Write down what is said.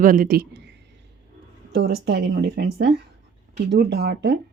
ಬಂದೈತಿ. ತೋರಿಸ್ತಾ ಇದ್ದೀನಿ ನೋಡಿ ಫ್ರೆಂಡ್ಸ್. ಇದು ಡಾಟ್.